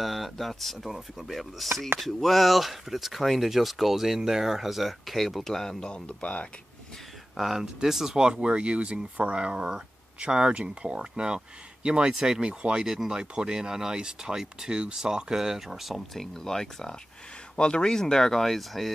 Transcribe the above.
That's, I don't know if you're going to be able to see too well, but it's kind of just goes in there, has a cable gland on the back. And this is what we're using for our charging port. Now, you might say to me, why didn't I put in a nice Type 2 socket or something like that? Well, the reason there, guys,